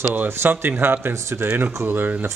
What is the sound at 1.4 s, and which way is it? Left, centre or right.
Speech, right.